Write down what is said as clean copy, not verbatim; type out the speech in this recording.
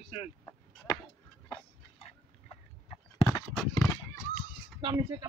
Nami.